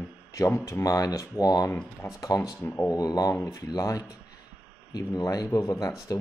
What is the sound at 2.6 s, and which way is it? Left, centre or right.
Speech, left.